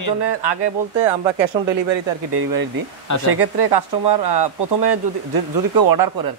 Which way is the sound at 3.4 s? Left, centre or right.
Right.